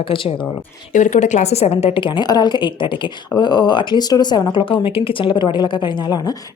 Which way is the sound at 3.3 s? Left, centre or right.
Left.